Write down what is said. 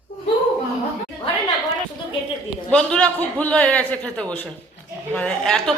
ঘরে না, ঘরে শুধু গেটে দিয়ে দেবো। বন্ধুরা, খুব ভুল হয়ে গেছে খেতে বসে, মানে এত।